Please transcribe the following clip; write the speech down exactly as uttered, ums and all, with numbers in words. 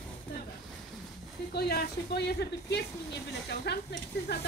Dobra. Tylko ja się boję, żeby pies mi nie wyleciał. Zamknę psy za.